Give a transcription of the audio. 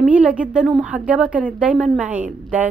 جميلة جدا ومحجبة، كانت دايما معاه. ده.